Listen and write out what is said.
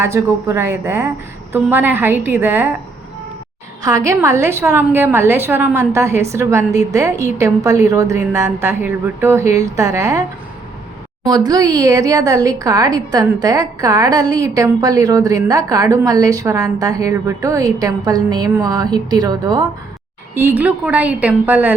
ರಾಜಗೋಪುರ ಇದೆ, ತುಂಬಾ ಹೈಟ್ ಇದೆ. ಹಾಗೆ ಮಲ್ಲೇಶ್ವರಂಗೆ ಮಲ್ಲೇಶ್ವರಂ ಅಂತ ಹೆಸರು ಬಂದಿದ್ದೆ ಈ ಟೆಂಪಲ್ ಇರೋದ್ರಿಂದ ಅಂತ ಹೇಳಿಬಿಟ್ಟು ಹೇಳ್ತಾರೆ. ಮೊದಲು ಈ ಏರಿಯಾದಲ್ಲಿ ಕಾಡಿತ್ತಂತೆ. ಕಾಡಲ್ಲಿ ಈ ಟೆಂಪಲ್ ಇರೋದ್ರಿಂದ ಕಾಡು ಮಲ್ಲೇಶ್ವರ ಅಂತ ಹೇಳಿಬಿಟ್ಟು ಈ ಟೆಂಪಲ್ ನೇಮ್ ಇಟ್ಟಿರೋದು. ಈಗಲೂ ಕೂಡ ಈ ಟೆಂಪಲಲ್ಲಿ.